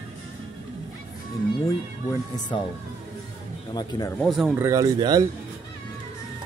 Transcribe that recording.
En muy buen estado. Una máquina hermosa, un regalo ideal.